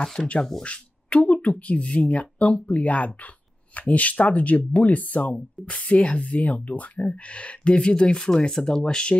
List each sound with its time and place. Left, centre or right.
0.2 s speech: centre
0.7 s speech: left